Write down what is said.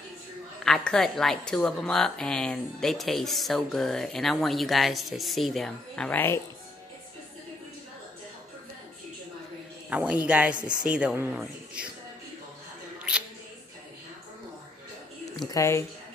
I cut like two of them up and they taste so good. And I want you guys to see them, all right? I want you guys to see the orange. Okay?